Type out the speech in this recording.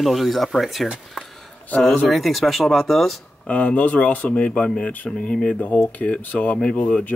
Those are these uprights here. So is there anything special about those? Those were also made by Mitch. I mean, he made the whole kit, so I'm able to adjust.